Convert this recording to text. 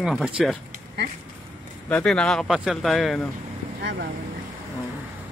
Mapasyal. Ha? Dati nakakapasyal tayo, ano? Ah, bawal na. Oo.